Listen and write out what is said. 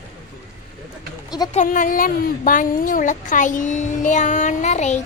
ഇതൊക്കെ നല്ല ഭംഗിയുള്ള കല്യാണ.